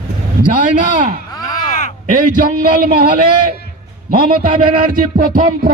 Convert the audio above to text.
যায় না। এই জঙ্গল মহলে মমতা ব্যানার্জি প্রথম।